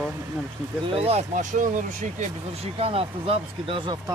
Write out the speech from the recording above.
На ручнике. Завелась машина на ручнике, без ручника на автозапуске даже авто.